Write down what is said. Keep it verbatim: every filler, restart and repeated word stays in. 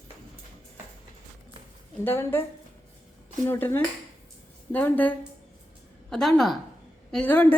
എന്താ വേണ്ടേ ചിന്നൂട്ടന്? എന്താ വേണ്ടേ? അതാണോ? എന്താ വേണ്ടേ?